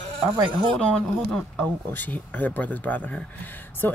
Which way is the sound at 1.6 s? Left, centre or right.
Left.